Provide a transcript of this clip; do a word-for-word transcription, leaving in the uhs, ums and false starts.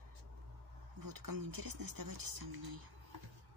Вот, кому интересно, оставайтесь со мной.